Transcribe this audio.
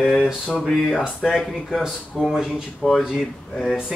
Sobre as técnicas, como a gente pode,